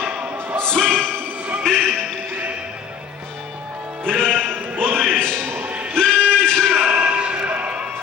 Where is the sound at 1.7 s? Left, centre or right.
Centre.